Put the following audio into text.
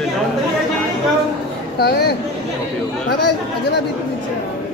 अरे अजय भाई बीच।